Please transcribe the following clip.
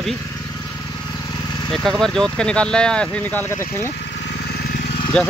अभी एक एक बार जोत के निकाल लिया या ऐसे ही निकाल के देखेंगे। जैसे।